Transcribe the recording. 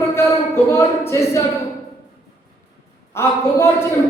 ప్రకారం కుమారుడు చేశాడు. ఆ కుమారుడు.